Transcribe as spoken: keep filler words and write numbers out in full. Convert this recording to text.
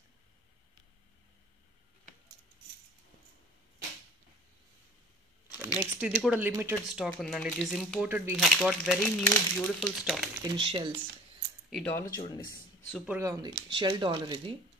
Next ఇది కూడా limited stock ఉందండి. This imported, we have got very new beautiful stock in shells. ఈ dollar చూడండి, సూపర్గా ఉంది, షెల్ డాలర్ ఇది.